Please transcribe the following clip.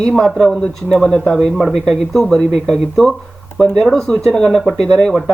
ಮಾತ್ರ ಒಂದು ಚಿಹ್ನೆವನ್ನು ತಾವೇನು ಮಾಡಬೇಕಾಗಿತ್ತು? ಬರಿಬೇಕಾಗಿತ್ತು. ಒಂದೆರಡು ಸೂಚನೆಗಳನ್ನ ಕೊಟ್ಟಿದ್ದಾರೆ. ಒಟ್ಟಾರೆ.